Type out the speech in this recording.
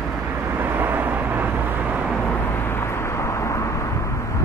(no speech)